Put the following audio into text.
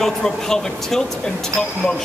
Go through a pelvic tilt and tuck motion.